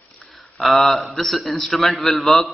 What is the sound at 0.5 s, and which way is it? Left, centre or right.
Speech, centre.